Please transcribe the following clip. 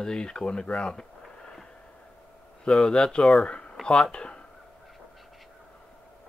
Of these go in the ground. So that's our hot.